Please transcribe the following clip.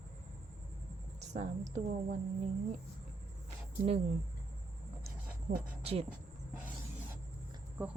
สามตัววันนี้ 167 ก็ข